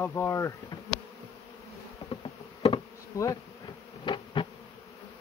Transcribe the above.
Of our split.